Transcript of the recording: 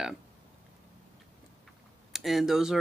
And those are